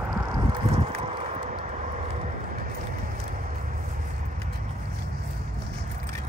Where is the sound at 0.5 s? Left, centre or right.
Centre.